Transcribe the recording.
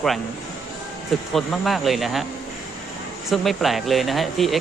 กร่ง ถึกทนมาก ๆ เลยนะฮะ ซึ่งไม่แปลกเลยนะฮะที่